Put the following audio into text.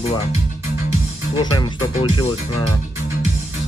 2. Слушаем, что получилось на.